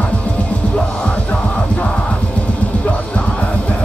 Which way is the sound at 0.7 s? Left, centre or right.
Left.